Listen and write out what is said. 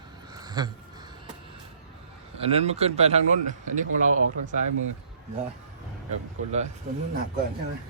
อันนั้นมันขึ้นไปทางนู้น อันนี้ของเราออกทางซ้ายมือ เหรอ ครับคนละ ตัวนู้นหนักกว่าใช่ไหม?